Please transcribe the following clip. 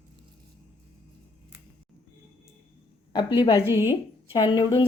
आपली भाजी ही छान निवडून.